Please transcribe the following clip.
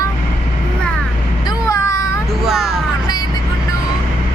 దువా. దువా. గుండు.